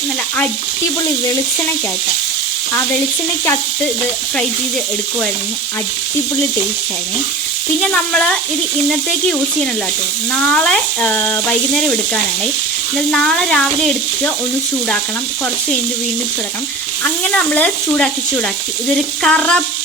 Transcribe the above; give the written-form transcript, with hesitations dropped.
നല്ല അടിപൊളി വെളിച്ചെണ്ണയ്ക്കകത്ത്, ആ വെളിച്ചെണ്ണയ്ക്കകത്ത് ഇത് ഫ്രൈ ചെയ്ത് എടുക്കുമായിരുന്നു. അടിപൊളി ടേസ്റ്റായിരുന്നു. പിന്നെ നമ്മൾ ഇത് ഇന്നത്തേക്ക് യൂസ് ചെയ്യണല്ലോ കേട്ടോ, നാളെ വൈകുന്നേരം എടുക്കാനാണ്. എന്നാൽ നാളെ രാവിലെ എടുത്തിട്ട് ഒന്ന് ചൂടാക്കണം, കുറച്ച് കഴിഞ്ഞിട്ട് വീണ്ടും ചൂടാക്കണം. അങ്ങനെ നമ്മൾ ചൂടാക്കി ചൂടാക്കി ഇതൊരു കറ.